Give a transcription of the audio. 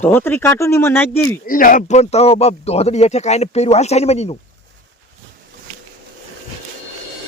ધોતરી કાઢો ની માં નાખી દેવી. ઈલા પણ તારો બાપ ધોતડી હેઠે કાંઈ ને પહેર્યું, હાલ સાની મનીનું.